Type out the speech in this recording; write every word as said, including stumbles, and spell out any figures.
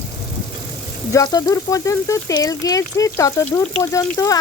যতদূর পর্যন্ত তেল গিয়েছে ততদূর পর্যন্ত।